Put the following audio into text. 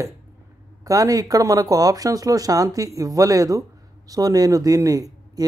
కానీ ఇక్కడ మనకు ఆప్షన్స్లో శాంతి ఇవ్వలేదు. సో నేను దీన్ని